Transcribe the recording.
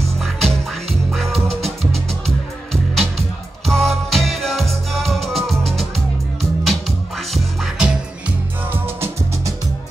Let me know. Heart made of stone. You should have let me know.